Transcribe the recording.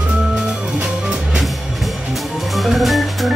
(no speech)